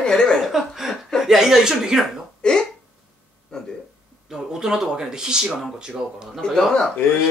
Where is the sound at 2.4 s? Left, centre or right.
Centre.